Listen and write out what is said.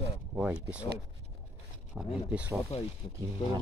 Olha aí, pessoal. Tá vendo, pessoal? Que